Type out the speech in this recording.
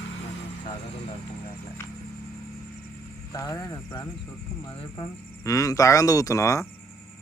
తాగకుండా అర్థం కావట్లే. తాగాను, ప్రామిస్, ఒట్టు, మదర్ ప్రామిస్. తాగందుకుతున్నావా?